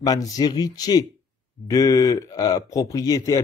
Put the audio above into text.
Bann zeritie de propriyeter.